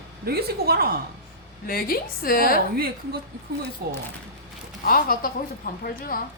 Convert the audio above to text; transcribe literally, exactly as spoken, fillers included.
레깅스 입고 가라. 레깅스? 어, 위에 큰 거, 큰 거 입고. 아, 맞다. 거기서 반팔 주나?